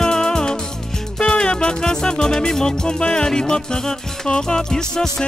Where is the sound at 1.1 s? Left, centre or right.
Left.